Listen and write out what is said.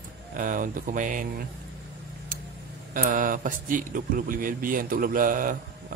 Untuk kau main Fast Jig 20-25 LB untuk belah-belah.